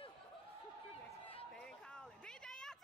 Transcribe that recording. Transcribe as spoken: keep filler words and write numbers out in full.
They didn't call it. D J.